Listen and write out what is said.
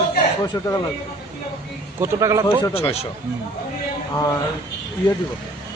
600 টাকা লাগবে। কত টাকা লাগবে? 600 টাকা। 600। আর ইয়ে দিব।